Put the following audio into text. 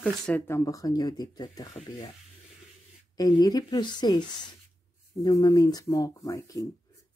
Sit, dan begin jou diepte te gebeur. En hierdie proses noem 'n mens mark making.